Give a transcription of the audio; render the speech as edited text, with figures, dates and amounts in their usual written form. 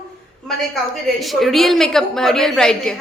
মানে কাউকে ready Real makeup, real bride কে।